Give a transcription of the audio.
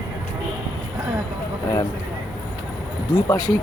দুই পাশেই।